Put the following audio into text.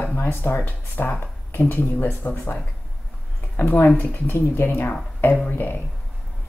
My start, stop, continue list looks like. I'm going to continue getting out every day.